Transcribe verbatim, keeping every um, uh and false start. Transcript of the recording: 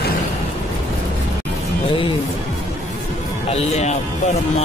ಅಲ್ಲಿ ಅಪ್ಪರಮ್ಮ.